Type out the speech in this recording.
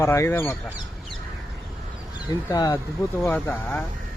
ಆಗಿದೆ ಮಾತ್ರ. ಇಂಥ ಅದ್ಭುತವಾದ.